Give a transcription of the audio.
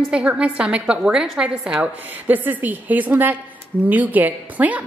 They hurt my stomach, but we're gonna try this out. This is the hazelnut nougat plant.